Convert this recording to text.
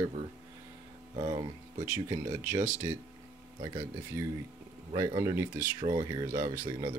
But you can adjust it. Like if you right underneath the straw here is obviously another